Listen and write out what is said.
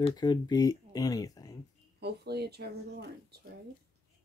There could be anything. Hopefully a Trevor Lawrence, right?